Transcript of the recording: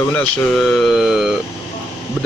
وناش.